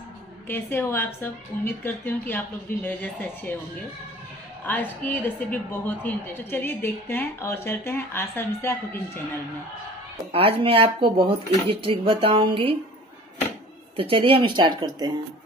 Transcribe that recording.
कैसे हो आप सब? उम्मीद करती हूँ कि आप लोग भी मेरे जैसे अच्छे होंगे। आज की रेसिपी बहुत ही इंटरेस्टिंग, तो चलिए देखते हैं और चलते हैं आशा मिश्रा कुकिंग चैनल में। आज मैं आपको बहुत इजी ट्रिक बताऊंगी, तो चलिए हम स्टार्ट करते हैं।